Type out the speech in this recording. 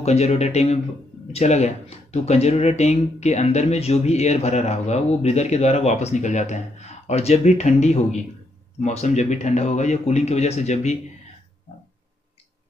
Conservator tank में चला गया, तो कंजर्वेटर टैंक के अंदर में जो भी एयर भरा रहा होगा वो ब्रीदर के द्वारा वापस निकल जाता है। और जब भी ठंडी होगी, मौसम जब भी ठंडा होगा या कूलिंग की वजह से जब भी।